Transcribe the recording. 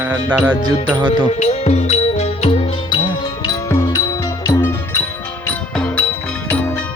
দ্বারা যুদ্ধ হতো। হ্যাঁ।